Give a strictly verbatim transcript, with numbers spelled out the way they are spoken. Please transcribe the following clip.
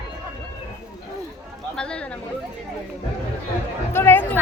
ভালো লাগে না। তোরা এমনি।